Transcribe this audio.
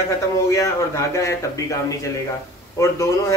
खत्म हो गया और धागा है तब भी काम नहीं चलेगा, और दोनों है।